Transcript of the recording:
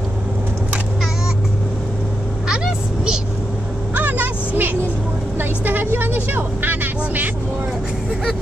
Anna Smith. Anna Smith. Nice to have you on the show, Anna Smith.